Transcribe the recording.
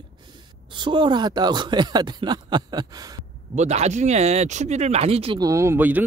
수월하다고 해야 되나? 뭐 나중에 추비를 많이 주고 뭐 이런.